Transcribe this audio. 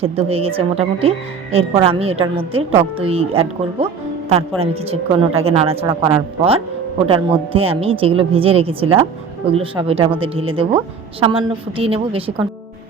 সেদ্ধ হয়ে গেছে মোটামুটি। এরপর আমি এটার মধ্যে টক দই অ্যাড করব। তারপর আমি কিছুক্ষণ ওটাকে নাড়াচাড়া করার পর ওটার মধ্যে আমি যেগুলো ভেজে রেখেছিলাম ওগুলো সব এটার মধ্যে ঢেলে দেবো। সামান্য ফুটিয়ে নেব, বেশিক্ষণ।